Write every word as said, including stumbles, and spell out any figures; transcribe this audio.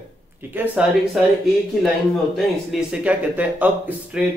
ठीक है, सारे के सारे एक ही लाइन में होते हैं, इसलिए इसे क्या कहते हैं, अप स्ट्रेट।